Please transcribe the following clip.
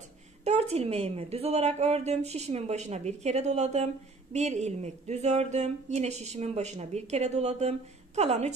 4 ilmeğimi düz olarak ördüm. Şişimin başına bir kere doladım. Bir ilmek düz ördüm. Yine şişimin başına bir kere doladım. Kalan 3